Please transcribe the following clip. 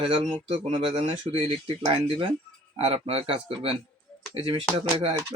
ভেজাল মুক্ত, কোনো ভেজাল নেই, শুধু ইলেকট্রিক লাইন দিবেন আর আপনারা কাজ করবেন। এই যে মেশিনটা আপনারা এখানে।